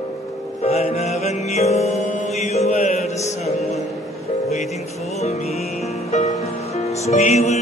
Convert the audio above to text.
I never knew you were the someone waiting for me. 'Cause we were.